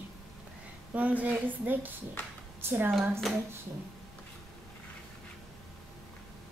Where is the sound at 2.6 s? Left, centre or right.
Right.